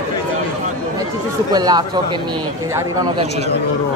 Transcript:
Mettiti su quel lato che arrivano da lì.